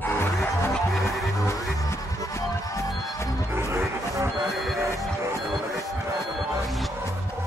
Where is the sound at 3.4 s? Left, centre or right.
Right.